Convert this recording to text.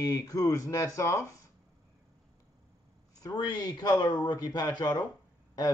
Kuznetsov. Three-color rookie patch auto,